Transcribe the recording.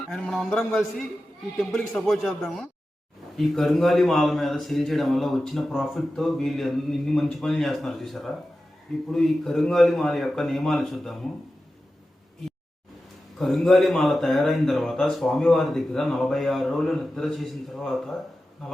And మనం అందరం కలిసి ఈ టెంపుల్కి సపోర్ట్ చేద్దాము. ఈ కరుంగాలి మాల మీద సేల్ చేయడం వల్ల వచ్చిన ప్రాఫిట్తో వీళ్ళు ఇన్ని మంచి పనులు చేస్తున్నారు చూసారా. ఇప్పుడు ఈ కరుంగాలి మాల యొక్క నియమాలు చూద్దాము. ఈ కరుంగాలి మాల తయారైన తర్వాత స్వామివారి దగ్గర 46 రోజులు నిద్ర చేసిన తర్వాత.